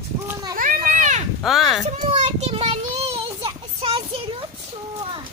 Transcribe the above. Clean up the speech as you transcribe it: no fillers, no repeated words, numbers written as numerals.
Мама! А? Посмотрим, они сожрут.